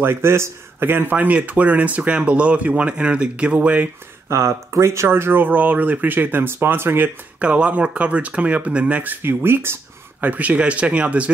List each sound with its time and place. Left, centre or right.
0.0 s speech: right
4.3 s speech: right
7.3 s speech: right
10.2 s speech: right